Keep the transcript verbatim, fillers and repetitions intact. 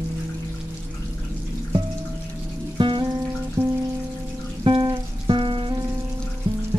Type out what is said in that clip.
(no speech)